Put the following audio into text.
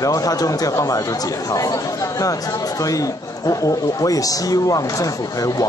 然后他就用这个方法来做解套。那所以我也希望政府可以往。